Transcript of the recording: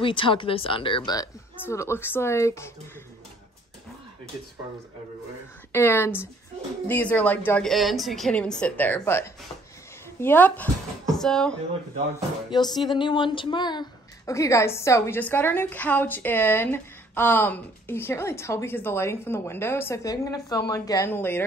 We tuck this under, but that's what it looks like. It gets sparkles everywhere. And these are like dug in, so you can't even sit there, but yep. So Hey, look, the dog's toy. You'll see the new one tomorrow. Okay guys, so we just got our new couch in. You can't really tell because the lighting from the window, so I feel like I'm gonna film again later.